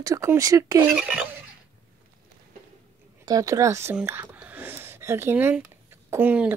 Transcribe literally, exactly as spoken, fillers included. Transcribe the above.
조금 쉴게요. 네, 돌아왔습니다. 여기는 공이.